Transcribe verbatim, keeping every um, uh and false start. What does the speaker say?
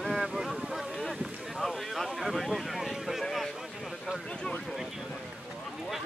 Ne može.